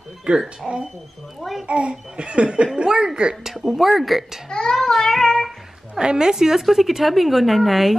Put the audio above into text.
Gert. Wergert. Wergert. I miss you. Let's go take a tub and go night-night.